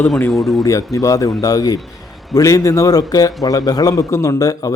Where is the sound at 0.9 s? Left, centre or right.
Left.